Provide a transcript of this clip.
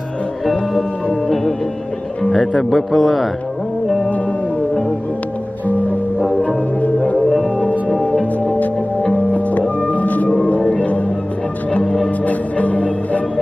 Это БПЛА.